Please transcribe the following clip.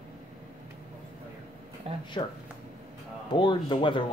Sure. Board the Weather.